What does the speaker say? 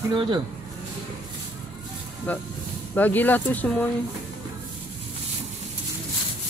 Kilo je. Bagilah tu semuanya.